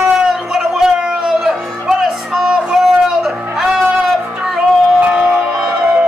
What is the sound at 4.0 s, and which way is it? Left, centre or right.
Music, centre.